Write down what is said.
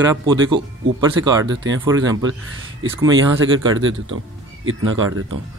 अगर आप पौधे को ऊपर से काट देते हैं, फॉर एग्जांपल इसको मैं यहाँ से अगर काट दे देता हूँ, इतना काट देता हूँ।